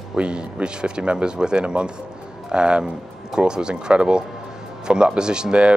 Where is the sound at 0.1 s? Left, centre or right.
Right.